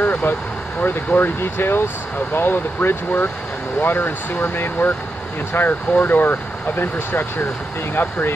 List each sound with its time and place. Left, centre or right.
0.0 s speech: left